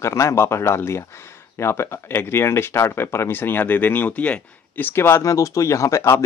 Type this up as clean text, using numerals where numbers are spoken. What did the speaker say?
करना है, वापस डाल दिया। यहाँ पे agree and start पे परमिशन यहाँ दे देनी होती है। इसके बाद में दोस्तों यहाँ पे आप